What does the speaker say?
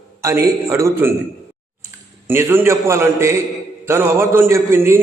అని అడుగుతుంది. నిజం చెప్పాలంటే తను అబద్ధం చెప్పింది.